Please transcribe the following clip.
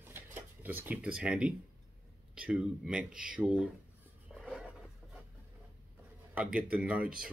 Just keep this handy to make sure I get the notes